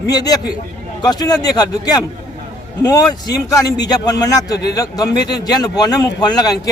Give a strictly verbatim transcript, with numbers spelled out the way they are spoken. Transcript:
મેં દેખ્યું, કશું નથી દેખાતું. કેમ? હું સીમ કાર્ડ બીજા ફોનમાં નાખતો હતો, એટલે ગમે તે જેનો ફોન હું ફોન લગાવીને.